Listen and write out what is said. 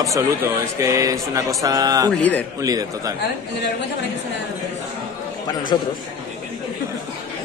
Absoluto, es que es una cosa. Un líder. Un líder, total. A ver, el de la vergüenza para qué será. Para nosotros.